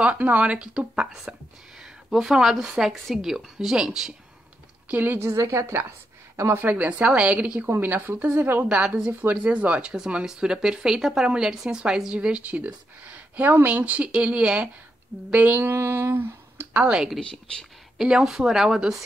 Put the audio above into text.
Na hora que tu passa. Vou falar do Sexy Girl. Gente, o que ele diz aqui atrás? É uma fragrância alegre que combina frutas aveludadas e flores exóticas, uma mistura perfeita para mulheres sensuais e divertidas. Realmente, ele é bem alegre, gente. Ele é um floral adocicado.